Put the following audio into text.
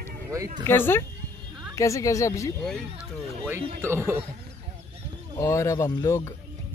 वही तो। कैसे कैसे कैसे अभिजीत? वही तो। और अब हम लोग।